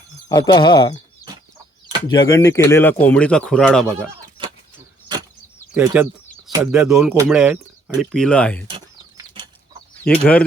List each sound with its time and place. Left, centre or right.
0.3 s speech: centre
2.0 s speech: centre
5.7 s speech: centre
9.1 s bird flight: right
10.0 s speech: centre